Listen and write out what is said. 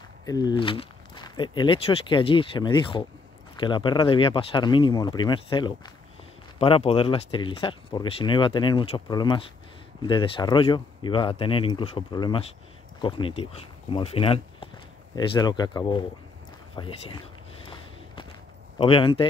El hecho es que allí se me dijo que la perra debía pasar mínimo el primer celo para poderla esterilizar, porque si no iba a tener muchos problemas de desarrollo, iba a tener incluso problemas cognitivos, como al final es de lo que acabó falleciendo. Obviamente.